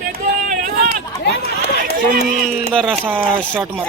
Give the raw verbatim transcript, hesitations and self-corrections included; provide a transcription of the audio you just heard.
सुंदर असा शॉट मार.